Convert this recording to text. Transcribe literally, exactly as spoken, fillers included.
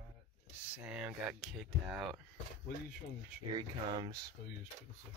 Sam got kicked out. What are you trying to Here he comes. Oh, you're just putting stuff.